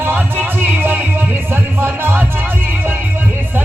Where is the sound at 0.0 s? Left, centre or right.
Right.